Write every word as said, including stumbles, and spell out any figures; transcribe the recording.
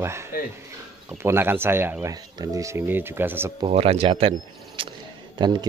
Wah, keponakan saya. Wah, dan di sini juga sesepuh orang Jaten. Dan